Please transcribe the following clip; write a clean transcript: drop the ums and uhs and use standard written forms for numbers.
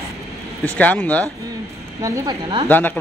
ఈ స్కాన్ ఉందా? దాన్ని పెట్టానా? దాన్ని అక్కడ.